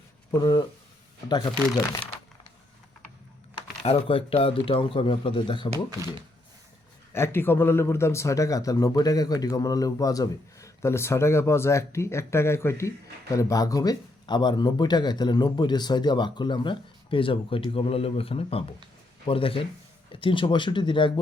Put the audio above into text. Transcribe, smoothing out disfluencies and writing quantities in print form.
15 টাকা পেয়ে যাবে। আরও কয়েকটা দুইটা অঙ্ক আমি আপনাদের দেখাবো। এই যে একটি কমলা লেবুর দাম 6 টাকা, তাহলে 90 টাকায় কয়টি কমলা লেবু পাওয়া যাবে? তাহলে 6 টাকায় পাওয়া যায় একটি, 1 টাকায় কয়টি? তাহলে ভাগ হবে। আবার 90 টাকায়, তাহলে 90 রে 6 দিয়ে ভাগ করলে আমরা পেয়ে যাবো কয়টি কমলা লেবু এখানে পাবো। পরে দেখেন 365 দিন এক।